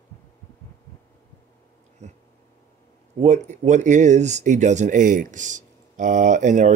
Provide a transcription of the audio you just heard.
What is a dozen eggs? And are